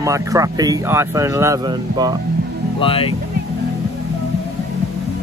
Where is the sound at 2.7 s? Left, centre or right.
Centre.